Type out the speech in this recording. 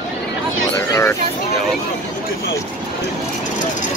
Mother Earth, yo.